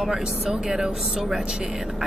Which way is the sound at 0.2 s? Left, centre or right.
Centre.